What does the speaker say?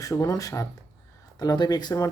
100 গুণন 7। তাহলে অতএব এক্সের মান।